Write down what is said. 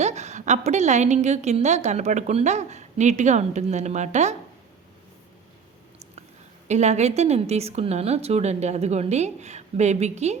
అప్పుడే లైనింగ్ కింద కనపడకుండా నీట్గా ఉంటుందన్నమాట. ఇలాగైతే నేను తీసుకున్నాను చూడండి. అదిగోండి బేబీకి.